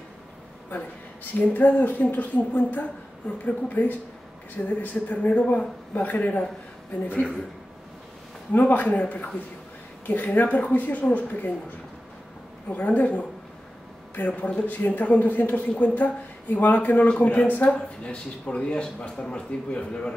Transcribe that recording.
Vale. Si entra de 250, no os preocupéis, que ese ternero va a generar beneficio. No va a generar perjuicio. Quien genera perjuicio son los pequeños, los grandes no. Pero si entra con 250, igual a que no le compensa. Al final, si es por días, va a estar más tiempo y al final va a